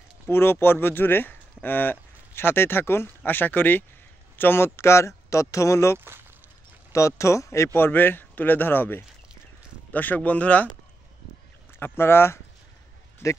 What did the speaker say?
পুরো পর্ব জুড়ে সাথেই থাকুন। আশা করি চমৎকার তথ্যমূলক তথ্য এই পর্বে তুলে ধরা হবে। দর্শক বন্ধুরা, আপনারা।